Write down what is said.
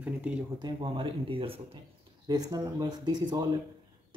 जो होते हैं वो हमारे इंटीजर्स होते हैं। Rational numbers, this is all.